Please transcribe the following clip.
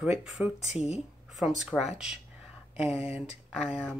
Grapefruit tea from scratch, and I am